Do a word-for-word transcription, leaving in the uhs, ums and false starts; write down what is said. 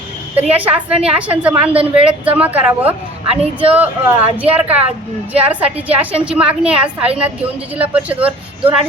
तर या शासनाने आशांचं मानधन वेळेत जमा करावं आणि जो जी आर का जी आरसाठी जी आशांची मागणी आहे, आज थाळीनाथ घेऊन जे जिल्हा परिषदवर दोन अडीच.